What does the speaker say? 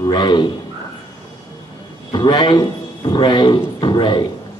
Pray. Pray, pray, pray.